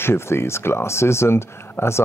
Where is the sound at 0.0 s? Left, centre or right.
Left.